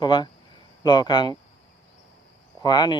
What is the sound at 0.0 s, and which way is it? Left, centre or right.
Speech, centre.